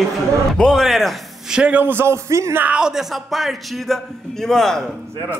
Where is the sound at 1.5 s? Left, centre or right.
Centre; by 2.6 s right.